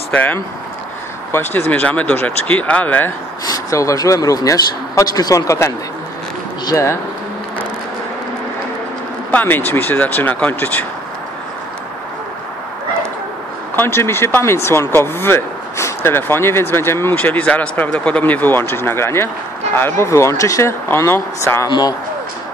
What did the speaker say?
Mostem. Właśnie zmierzamy do rzeczki, ale zauważyłem również, chodź tu słonko tędy, że pamięć mi się zaczyna kończyć. Kończy mi się pamięć, słonko, w telefonie, więc będziemy musieli zaraz prawdopodobnie wyłączyć nagranie, albo wyłączy się ono samo.